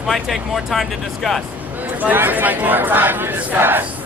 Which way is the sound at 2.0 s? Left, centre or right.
Right.